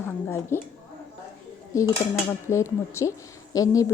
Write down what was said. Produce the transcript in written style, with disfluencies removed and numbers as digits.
ಹಾಗಾಗಿ ಈಗ ಇದ್ರ ಮ್ಯಾಗ ಒಂದು ಪ್ಲೇಟ್ ಮುಚ್ಚಿ ಎಣ್ಣೆ.